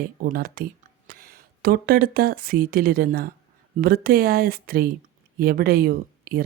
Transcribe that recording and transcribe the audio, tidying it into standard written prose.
ഉണർത്തി. തൊട്ടടുത്ത സീറ്റിലിരുന്ന വൃദ്ധയായ സ്ത്രീ എവിടെയോ.